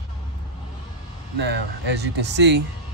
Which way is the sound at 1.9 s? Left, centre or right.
Right.